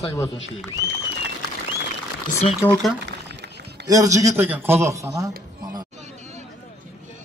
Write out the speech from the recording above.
Bo'lsin shu yigitga. Isming kim uka? Erjigit ekan, Qozog'iston, ha? Mana.